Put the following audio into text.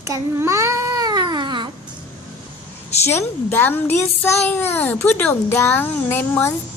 กันมาก ฉันแบมดีไซเนอร์ผู้โด่งดังในมอน